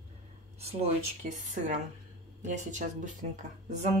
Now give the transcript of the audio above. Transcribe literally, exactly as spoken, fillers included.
Слоечки с сыром я сейчас быстренько замутила.